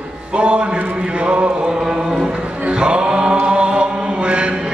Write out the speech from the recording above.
For New York, come with